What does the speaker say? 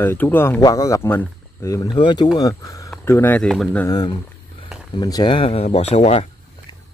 Chú đó hôm qua có gặp mình thì mình hứa chú trưa nay thì mình sẽ bò xe qua.